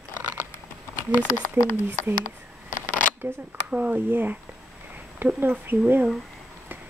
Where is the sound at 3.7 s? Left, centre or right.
Right.